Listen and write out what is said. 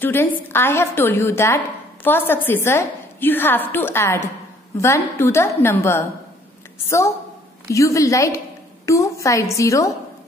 Students, I have told you that for successor you have to add 1 to the number. So you will write 250.